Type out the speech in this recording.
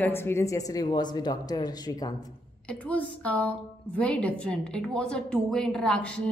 Your experience yesterday was with Dr. Shreekanth. It was very different. It was a two-way interaction.